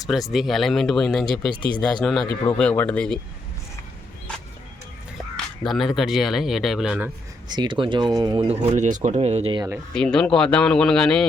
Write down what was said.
ఎక్స్ప్రెస్ది alignment పోయిందని చెప్పేసి తీసి దాచిన, నాకు ఇప్పుడు ఉపయోగపడ్డది ఇది. దాన్ని అయితే కట్ చేయాలి ఏ టైపులో అయినా. సీట్ కొంచెం ముందు ఫోల్డ్ చేసుకోవటం ఏదో చేయాలి. దీంతో కోద్దాం అనుకున్నా కానీ.